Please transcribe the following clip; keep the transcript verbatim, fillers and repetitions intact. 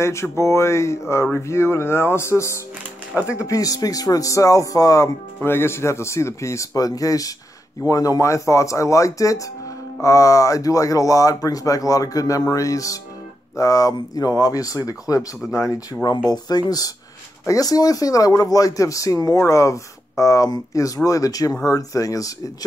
Nature Boy uh, review and analysis. I think the piece speaks for itself. Um, I mean, I guess you'd have to see the piece, but in case you want to know my thoughts, I liked it. Uh, I do like it a lot. It brings back a lot of good memories. Um, you know, obviously the clips of the ninety-two Rumble things. I guess the only thing that I would have liked to have seen more of um, is really the Jim Herd thing. Is it